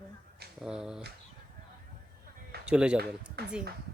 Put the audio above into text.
চলে যাবেন? জি।